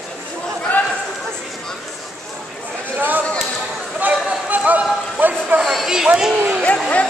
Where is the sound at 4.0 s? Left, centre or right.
Right.